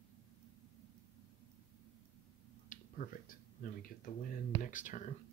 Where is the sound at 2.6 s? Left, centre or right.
Left.